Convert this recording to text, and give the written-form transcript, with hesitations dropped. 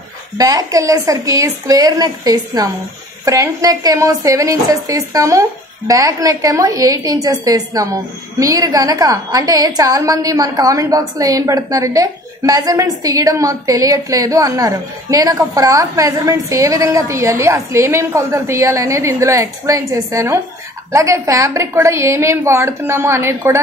Back వెళ్ళేసరికి square neck తీస్తున్నాము. Front neck ఏమో 7 inches తీస్తున్నాము, back neck ఏమో 8 ఇంచెస్ తీస్తున్నాము. మీరు గనక అంటే చాలా మంది మన కామెంట్ బాక్స్ లో ఏం పెడుతున్నారంటే మెజర్మెంట్స్ తీయడం మాకు తెలియట్లేదు అన్నారు. నేను ఒక ఫ్రాక్ మెజర్మెంట్స్ ఏ విధంగా తీయాలి, అసలు ఏమేమి కొలతలు తీయాలి అనేది ఇందులో ఎక్స్ప్లెయిన్ చేశాను. అలాగే ఫ్యాబ్రిక్ కూడా ఏమేమి వాడుతున్నామో అనేది కూడా.